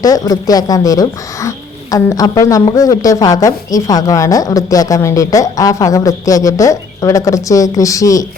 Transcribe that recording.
വൃത്തിയാക്കാൻ തരും. അപ്പോൾ നമുക്ക് കിട്ടിയ ഭാഗം ഈ ഭാഗമാണ് വൃത്തിയാക്കാൻ വേണ്ടിയിട്ട്. ആ ഭാഗം വൃത്തിയാക്കിയിട്ട് ഇവിടെ കുറച്ച് കൃഷി.